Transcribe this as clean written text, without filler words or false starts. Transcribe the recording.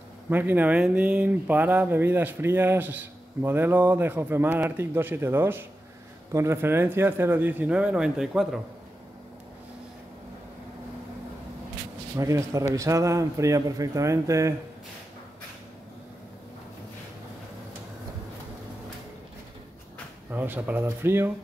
Máquina vending para bebidas frías, modelo de Jofemar Arctic 272, con referencia 01994. La máquina está revisada, enfría perfectamente. Vamos a parador frío.